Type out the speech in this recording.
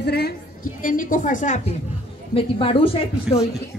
Κύριε Νίκο Χασάπη, με την παρούσα επιστολή.